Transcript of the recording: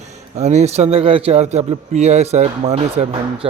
आणि संध्याकाळची आरती आपले PI साहेब, माने साहेब यांच्या.